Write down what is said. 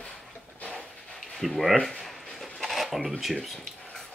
Good work. Onto the chips.